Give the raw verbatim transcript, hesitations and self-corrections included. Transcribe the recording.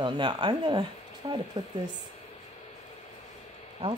Now I'm gonna try to put this out.